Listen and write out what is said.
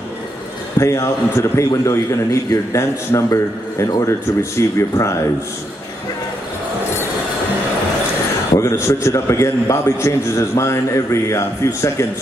Pay out into the pay window. You're going to need your dance number in order to receive your prize. We're going to switch it up again. Bobby changes his mind every few seconds.